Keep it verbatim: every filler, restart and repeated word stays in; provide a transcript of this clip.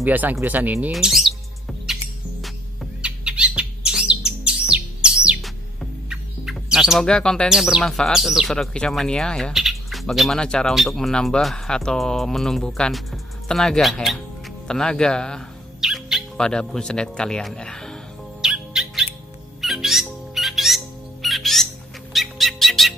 Kebiasaan-kebiasaan ini. Nah, semoga kontennya bermanfaat untuk saudara Kicaumania ya. Bagaimana cara untuk menambah atau menumbuhkan tenaga ya, tenaga pada bunsenet kalian ya.